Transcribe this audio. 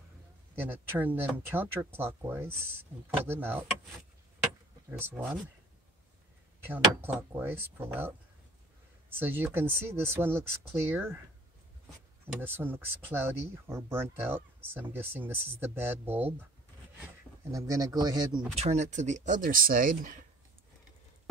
I'm going to turn them counterclockwise and pull them out. There's one. Counterclockwise, pull out. So as you can see, this one looks clear and this one looks cloudy or burnt out. So I'm guessing this is the bad bulb. And I'm going to go ahead and turn it to the other side.